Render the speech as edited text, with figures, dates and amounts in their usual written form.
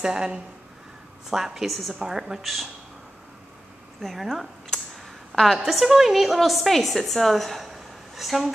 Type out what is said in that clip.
Said flat pieces of art, which they are not. This is a really neat little space. It's some